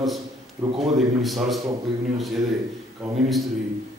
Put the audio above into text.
Rukovode ministarstvom, koji u njemu sjede kao ministri.